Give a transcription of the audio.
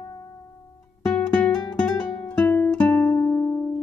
(no speech)